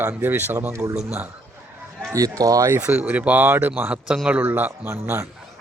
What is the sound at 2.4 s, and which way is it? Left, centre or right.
Speech, right.